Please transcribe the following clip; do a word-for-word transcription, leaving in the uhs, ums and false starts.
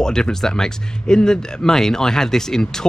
What a difference that makes. In the main, I had this in